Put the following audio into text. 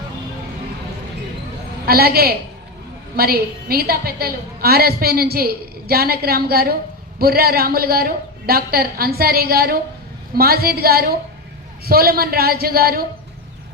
అలాగే మరి మిగతా పెద్దలు ఆర్ఎస్పీ నుంచి జానకిరామ్ గారు, బుర్రా రాములు గారు, డాక్టర్ అన్సారీ గారు, మాజిద్ గారు, సోలమన్ రాజు గారు.